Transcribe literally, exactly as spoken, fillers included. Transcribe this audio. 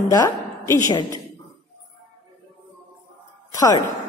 The T-shirt. Third.